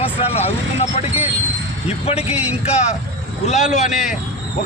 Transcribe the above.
సంవత్సరాలు అవుతున్నప్పటికీ ఇప్పటికీ ఇంకా కులాలు అనే ఒక